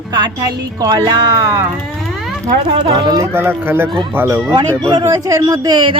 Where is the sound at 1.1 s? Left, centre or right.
Right.